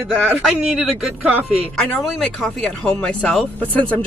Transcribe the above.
That. I needed a good coffee. I normally make coffee at home myself, but since I'm